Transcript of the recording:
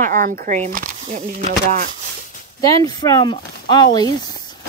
My arm cream. You don't need to know that. Then from Ollie's.